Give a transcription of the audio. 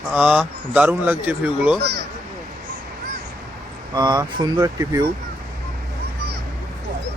দারুণ লাগছে ভিউগুলো, সুন্দর একটি ভিউ।